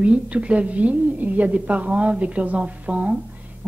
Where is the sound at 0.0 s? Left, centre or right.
Centre.